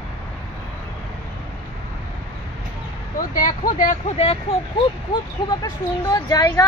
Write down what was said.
তো দেখো দেখো দেখো, খুব খুব খুব একটা সুন্দর জায়গা।